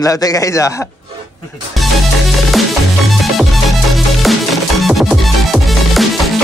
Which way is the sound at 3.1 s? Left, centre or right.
Centre.